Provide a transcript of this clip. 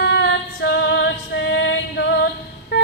Star-Spangled.